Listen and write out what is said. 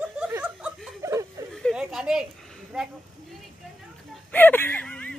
కానీ.